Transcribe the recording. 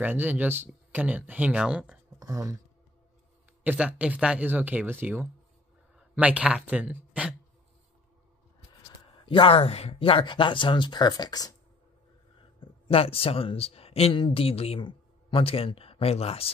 Friends and just kind of hang out. If that is okay with you, my captain. Yar, yar, that sounds perfect. That sounds indeedly, once again, my lass.